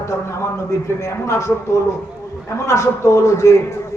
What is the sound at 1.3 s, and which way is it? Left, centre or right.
A man's voice, left.